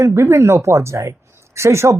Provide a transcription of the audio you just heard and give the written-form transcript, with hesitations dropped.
বিভিন্ন পর্যায়ে। সেই সব।